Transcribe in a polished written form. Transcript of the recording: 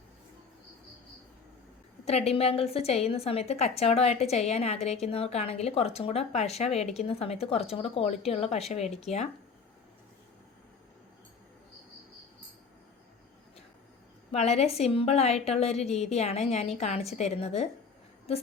Threading bangles ചെയ്യുന്ന സമയത്ത് കച്ചവടമായിട്ട് ചെയ്യാൻ ആഗ്രഹിക്കുന്നവർക്കാണെങ്കിൽ കുറച്ചും കൂടെ പശ മേടിക്കുന്ന സമയത്ത് കുറച്ചും കൂടെ ക്വാളിറ്റിയുള്ള പശ മേടിക്കുക. വളരെ സിമ്പിളായിട്ടുള്ളൊരു രീതിയാണ് ഞാൻ ഈ കാണിച്ചു തരുന്നത്. ഇത്.